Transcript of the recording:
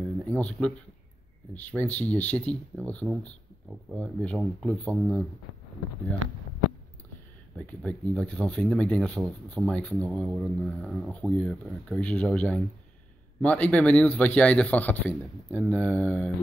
Een Engelse club. Swansea City, dat wordt genoemd. Ook weer zo'n club van, ja, weet niet wat ik ervan vind, maar ik denk dat voor Mike van der Hoorn een goede keuze zou zijn. Maar ik ben benieuwd wat jij ervan gaat vinden. En